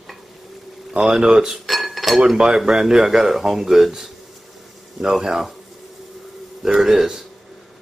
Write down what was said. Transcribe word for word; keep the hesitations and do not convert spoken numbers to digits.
All I know, it's, I wouldn't buy it brand new. I got it at Home Goods. No how. There it is.